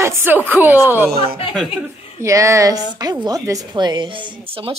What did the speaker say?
That's so cool. That's cool. Yes, I love this place. So much.